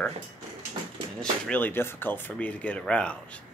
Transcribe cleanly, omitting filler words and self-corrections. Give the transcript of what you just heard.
And this is really difficult for me to get around.